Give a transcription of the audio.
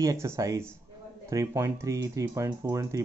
Exercise 3.3, 3.4 and 3.